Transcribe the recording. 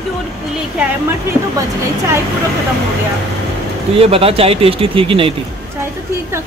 क्यों लेके आए? मठरी तो बच गई, चाय पूरा खत्म हो गया। तो ये बता चाय टेस्टी थी कि नहीं थी? चाय तो ठीक था।